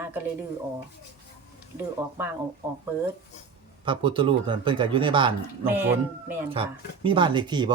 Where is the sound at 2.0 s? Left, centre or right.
Centre.